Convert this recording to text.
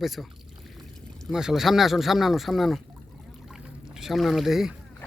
পাইছো? মাশাআল্লাহ। সামনে আসুন, সামনে আনো, সামনে আনো, সামনে আনো দেখি।